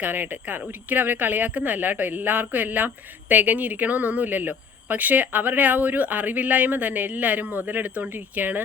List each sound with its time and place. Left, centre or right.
0.0 s speech: right